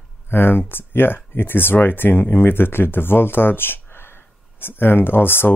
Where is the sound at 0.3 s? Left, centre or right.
Left.